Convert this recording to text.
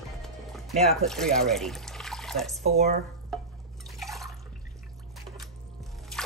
Maybe I put 3 already. That's 4.